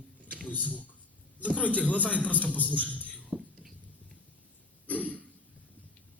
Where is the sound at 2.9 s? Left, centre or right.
Left.